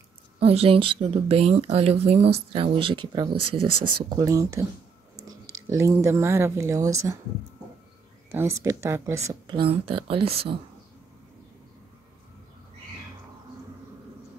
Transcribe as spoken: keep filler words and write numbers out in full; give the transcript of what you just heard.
Oi, gente, tudo bem? Olha, eu vim mostrar hoje aqui pra vocês essa suculenta linda, maravilhosa. Tá um espetáculo essa planta, olha só.